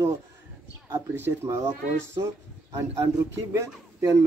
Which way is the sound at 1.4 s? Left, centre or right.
Right.